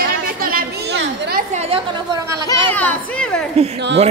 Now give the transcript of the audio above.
Han visto la mía. Gracias a Dios que no fueron a la casa. Sí, ve. No.